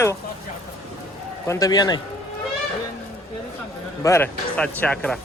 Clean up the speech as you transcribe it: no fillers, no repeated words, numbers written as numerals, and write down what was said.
हो. कोणतं बियाणं आहे? बरं, 711.